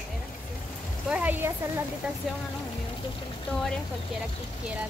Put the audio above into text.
Pues ahí hacer la invitación a los amigos suscriptores, cualquiera que quiera.